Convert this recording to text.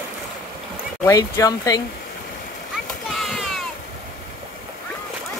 Wave jumping. I'm scared.